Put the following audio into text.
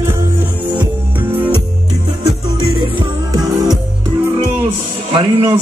Charros Marinos.